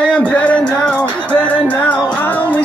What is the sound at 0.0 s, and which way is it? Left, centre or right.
Music, centre.